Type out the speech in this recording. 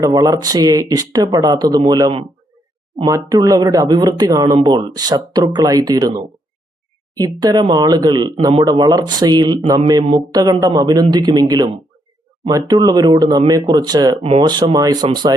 വളർച്ചയെ ഇഷ്ടപ്പെടാത്തതുമൂലം മറ്റുള്ളവരുടെ അഭിവൃദ്ധി കാണുമ്പോൾ ശത്രുക്കളായിത്തീരുന്നു. ഇത്തരം ആളുകൾ നമ്മുടെ വളർച്ചയിൽ നമ്മെ മുക്തകണ്ഠം അഭിനന്ദിക്കുമെങ്കിലും മറ്റുള്ളവരോട് നമ്മെക്കുറിച്ച് മോശമായി സംസാരിക്കും.